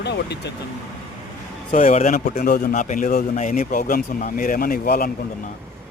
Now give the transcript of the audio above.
కూడా వడ్డించవచ్చు అన్నమాట. సో ఎవరిదైనా పుట్టినరోజు ఉన్నా, పెళ్లి రోజు ఉన్నా, ఎనీ ప్రోగ్రామ్స్ ఉన్నా, మీరు ఏమైనా ఇవ్వాలనుకుంటున్నా.